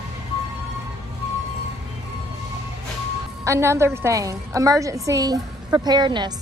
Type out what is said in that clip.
Another thing, emergency preparedness.